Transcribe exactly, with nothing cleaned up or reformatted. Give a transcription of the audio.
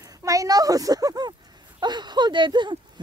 My nose. Hold it.